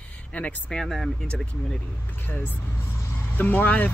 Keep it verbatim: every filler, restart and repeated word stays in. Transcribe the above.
and expand them into the community, because the more I've